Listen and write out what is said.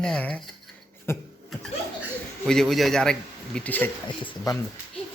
ওই যে আরেক ব্রিটিশ আইতেছে বান্দর।